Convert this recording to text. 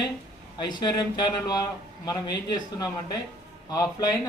ఐశ్వర్యం ఛానల్ మనం ఏం చేస్తున్నామంటే ఆఫ్లైన్.